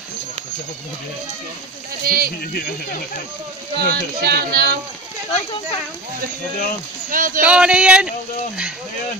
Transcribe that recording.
Ready? Go on, down now. Well done. Well done. Well done. Go on, Ian. Well done, Ian.